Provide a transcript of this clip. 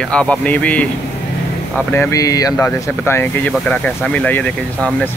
आप अपने भी अंदाजे से बताएं कि ये बकरा कैसा मिला। ये देखें जी सामने।